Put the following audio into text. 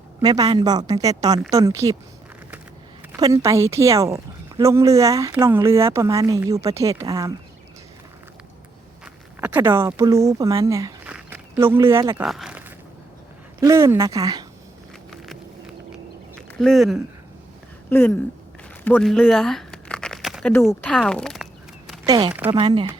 แม่บ้านบอกตั้งแต่ตอนต้นคลิป เพิ่นไปเที่ยวลงเรือล่องเรือประมาณนี้อยู่ประเทศ อักดอร์ปูรูประมาณเนี่ย ลงเรือแล้วก็ ลื่นนะคะ ลื่น ลื่น บนเรือ กระดูกเท้า แตกประมาณเนี่ย